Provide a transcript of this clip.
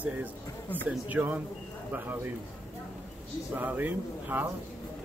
Says St. John Baharim. Baharim, Har.